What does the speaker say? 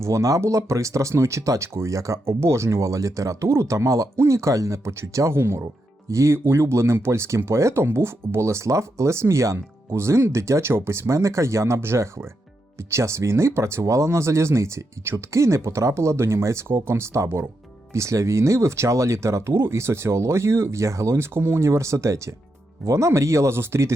Вона була пристрасною читачкою, яка обожнювала літературу та мала унікальне почуття гумору. Її улюбленим польським поетом був Болеслав Лесм'ян, кузин дитячого письменника Яна Бжехви. Під час війни працювала на залізниці і чутки не потрапила до німецького концтабору. Після війни вивчала літературу і соціологію в Ягеллонському університеті. Вона мріяла зустрітися.